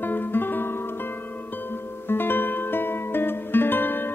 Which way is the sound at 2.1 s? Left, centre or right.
Left.